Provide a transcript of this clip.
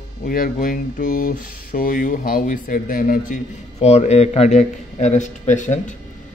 We are going to show you how we set the energy for a cardiac arrest patient.